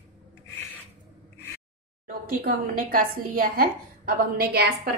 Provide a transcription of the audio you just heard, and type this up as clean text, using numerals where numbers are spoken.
लौकी को हमने कस लिया है। अब हमने गैस पर